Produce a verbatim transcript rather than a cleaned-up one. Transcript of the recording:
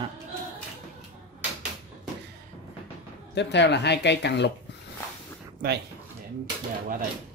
Tiếp theo là hai cây cần lục. Đây, để em giờ qua đây.